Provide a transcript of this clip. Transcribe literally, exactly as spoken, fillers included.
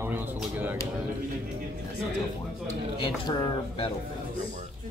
Nobody wants to look at that guy. That's a tough one. Enter battle phase.